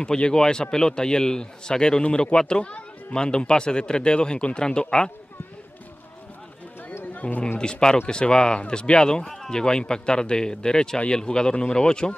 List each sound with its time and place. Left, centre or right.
0.0 s speech: centre
7.2 s speech: left